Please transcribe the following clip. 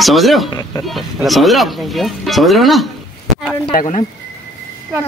समझ रहे हो? समझ रहे हो आप? समझ रहे हो ना? पिताको नाम?